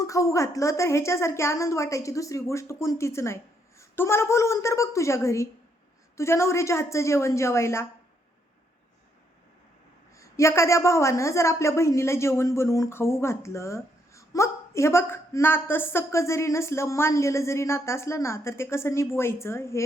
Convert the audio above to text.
खाऊ घातलं तर ह्याच्यासारखी आनंद वाटायची दुसरी गोष्ट कोणतीच नाही. तुम्हाला बोलवून तर बघ तुझ्या घरी तुझ्या नवऱ्याच्या हातचं जेवण जेवायला. एखाद्या भावानं जर आपल्या बहिणीला जेवण बनवून खाऊ घातलं, मग हे बघ, नातं सक्क जरी नसलं, मानलेलं जरी नातं असलं ना, तर ते कसं निभवायचं हे.